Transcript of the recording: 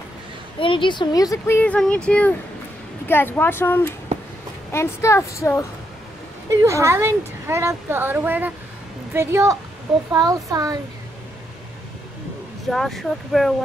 We're gonna do some Musical.lys on YouTube. You guys watch them and stuff. So if you haven't heard of the other word video, go follow us on Joshua Cabrera.